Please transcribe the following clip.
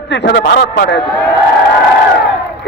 সাথে ভারত পাঠিয়ে দিল।